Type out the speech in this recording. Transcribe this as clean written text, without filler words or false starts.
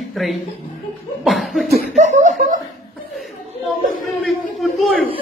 3. Mamă, nu cu butoiul.